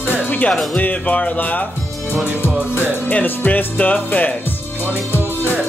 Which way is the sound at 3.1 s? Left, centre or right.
Left.